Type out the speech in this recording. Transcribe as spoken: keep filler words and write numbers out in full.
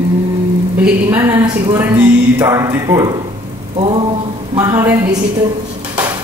Hmm, beli di mana nasi goreng? Di Tang Tipul. Oh, mahal ya di situ.